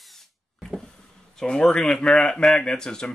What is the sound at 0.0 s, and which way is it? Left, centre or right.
Tools, centre.